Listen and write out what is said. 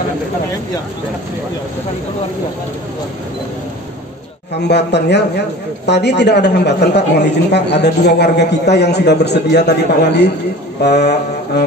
Hambatannya tadi tidak ada hambatan Pak, mohon izin Pak, ada dua warga kita yang sudah bersedia tadi Pak Wali, Pak.